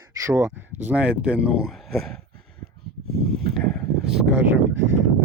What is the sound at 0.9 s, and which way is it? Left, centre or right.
Speech, right.